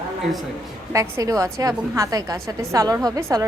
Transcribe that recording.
এই side. Back সাইডেও আছে এবং হাতায় কাজ, সাথে সালোয়ার হবে, সালোয়ার।